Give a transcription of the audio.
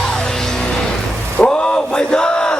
О, Майдан!